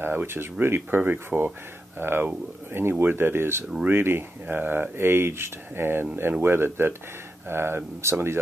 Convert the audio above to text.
which is really perfect for any wood that is really aged and weathered, that some of these